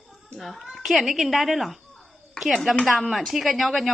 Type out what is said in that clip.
เหรอ เขียดนี่กินได้ด้วยเหรอ เขียดดำๆอ่ะที่กระเยาะกระเยาะ